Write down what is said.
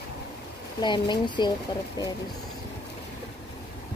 Flaming Silver Berries.